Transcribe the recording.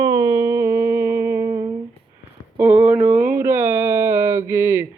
অনুরাগে।